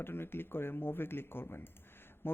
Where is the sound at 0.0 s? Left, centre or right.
Left.